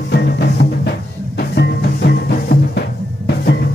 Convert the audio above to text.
(no speech)